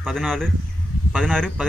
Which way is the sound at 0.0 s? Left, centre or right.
Centre.